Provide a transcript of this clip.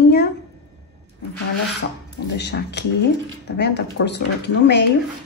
Então, olha só, vou deixar aqui, tá vendo? Tá com o cursor aqui no meio.